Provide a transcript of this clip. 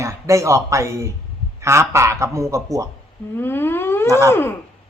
ได้ออกไปหาป่ากับหมู่กับพวก นะครับ